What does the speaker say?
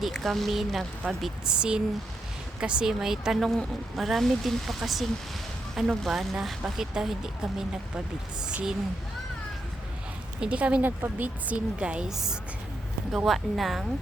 Kami nagpabitsin kasi may tanong, marami din pa kasing ano ba na bakit daw hindi kami nagpabitsin. Hindi kami nagpabitsin, guys, gawa ng